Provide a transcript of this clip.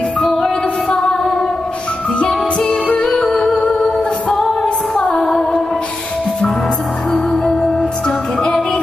Before the fire, the empty room, the forest choir, the flames have cooled, don't get any.